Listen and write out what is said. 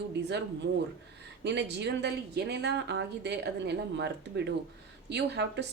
Deserve more. ನಿನ್ನ ಜೀವನದಲ್ಲಿ ಏನೆಲ್ಲ ಆಗಿದೆ ಅದನ್ನೆಲ್ಲ ಮರ್ತು ಬಿಡು. You have to.